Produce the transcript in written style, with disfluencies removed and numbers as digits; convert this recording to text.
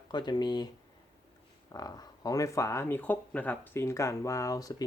ก็จะมี ของในฝามีครบนะครับ ซีลก้านวาล์วสปริง